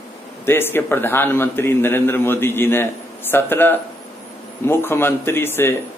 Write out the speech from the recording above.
देश के प्रधानमंत्री नरेंद्र मोदी जी ने 17 मुख्यमंत्री से।